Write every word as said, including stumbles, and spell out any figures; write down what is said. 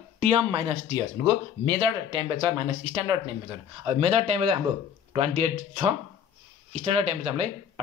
TM minus TS भनेको measured temperature minus standard temperature। अब measured temperature हाम्रो twenty at छ, स्ट्यान्डर्ड temperature हामीलाई।